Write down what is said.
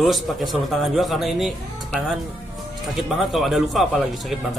Terus pakai sarung tangan juga karena ini ke tangan sakit banget kalau ada luka, apalagi sakit banget.